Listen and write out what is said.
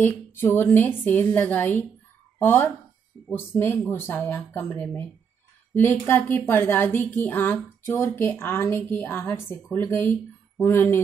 एक चोर ने सेंध लगाई और उसमें घुस आया कमरे में। लेखिका की परदादी की आंख चोर के आने की आहट से खुल गई। उन्होंने।